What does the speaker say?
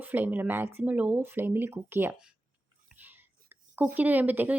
ഫ്ലെയിമിൽ, maximum law ഫ്ലെയിമിൽ cook ചെയ്യുക. കുക്ക് ചെയ്ത് കഴിയുമ്പോഴത്തേക്ക്.